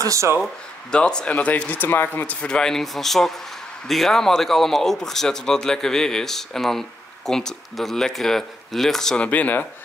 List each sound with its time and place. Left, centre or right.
0.0 s speech: right
0.9 s speech: centre; by 2.3 s left
2.4 s speech: centre
9.2 s speech: left